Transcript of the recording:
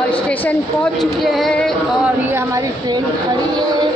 Station पहुंच चुके हैं और ये हमारी ट्रेन खड़ी है।